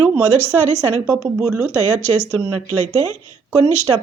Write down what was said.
మొదటిసారి శనగపప్పు బూరెలు తయారు చేస్తున్నట్లయితే కొన్ని స్టెప్స్.